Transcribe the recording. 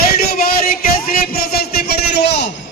ಎರಡು ಬಾರಿ ಕೇಸರಿ ಪ್ರಶಸ್ತಿ ಪಡೆದಿರುವ.